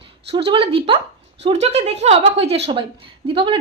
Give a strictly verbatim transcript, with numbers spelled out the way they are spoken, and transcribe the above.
সূর্য বলে, দীপা? সূর্যকে দেখে অবাক হয়ে যায় সবাই। দীপা বলে।